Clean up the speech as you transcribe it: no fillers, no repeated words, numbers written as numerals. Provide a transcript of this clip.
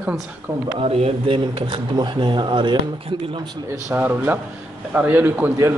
كنصحكم باريال، دائما كنخدموا حنايا اريال، ما كندير لهمش الاشهار ولا اريال يكون ديال.